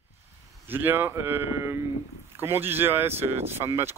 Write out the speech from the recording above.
Julien, comment digérer cette fin de match?